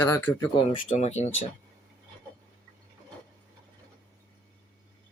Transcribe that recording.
Kadar köpük olmuştu makine için.